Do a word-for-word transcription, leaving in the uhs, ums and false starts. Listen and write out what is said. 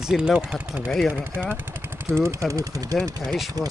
هذه اللوحة الطبيعية الرائعة، طيور أبي قردان تعيش في.